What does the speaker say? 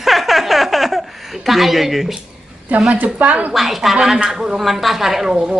Nggih. Zaman Jepang Wah, sekarang anakku mentas karek loro.